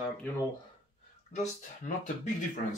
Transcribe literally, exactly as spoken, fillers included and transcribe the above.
You know, just not a big difference.